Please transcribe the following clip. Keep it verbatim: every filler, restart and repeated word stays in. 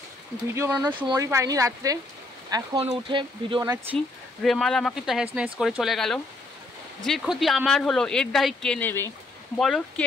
Video বানানোর সময়ই পাইনি রাত্রে, এখন উঠে ভিডিও বানাচ্ছি। রেমাল আমাকে তেহেস নেহেস করে চলে গেল। যে ক্ষতি আমার হলো এর দায় কে নেবে বলো? কে?